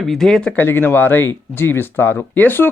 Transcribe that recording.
విధేయత కలిగిన వారై జీవిస్తారు. యేసు.